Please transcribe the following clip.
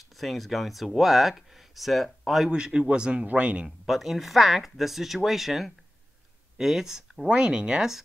things going to work. So I wish it wasn't raining. But in fact, the situation, it's raining, yes?